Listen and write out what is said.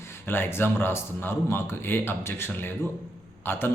ఇలా ఎగ్జామ్ రాస్తున్నారు, మాకు ఏ అబ్జెక్షన్ లేదు. అతను.